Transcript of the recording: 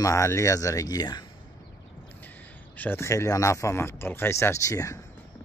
محلی هزارگیه. شاید خیلی ها نفهمن قلقیسر چیه.